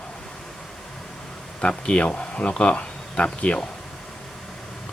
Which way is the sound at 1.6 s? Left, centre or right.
Left.